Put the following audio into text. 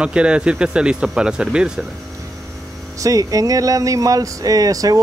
No quiere decir que esté listo para servírsela. Sí, en el animal se